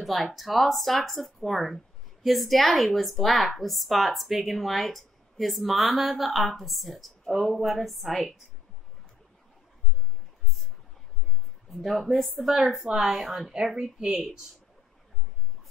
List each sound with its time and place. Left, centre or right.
0.0 s speech: centre
11.7 s speech: centre
13.7 s speech: centre